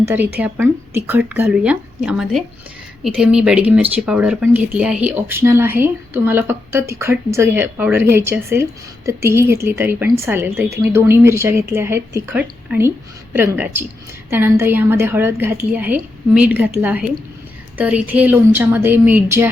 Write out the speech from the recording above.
नंतर इथे आपण तिखट घालूया यामध्ये. इथे मी बेडगी मिरची पावडर पण घेतली आहे, ही ऑप्शनल आहे. तुम्हाला फक्त तिखट जर पावडर घ्यायची असेल तर तीही घेतली तरी पण चालेल. तर इथे मी दोन्ही मिरच्या घेतल्या आहेत, तिखट आणि रंगाची. त्यानंतर यामध्ये हळद घातली आहे, मीठ घातलं आहे. तर इथे लोणच्यामध्ये मीठ जे